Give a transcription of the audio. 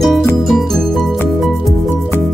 (no speech)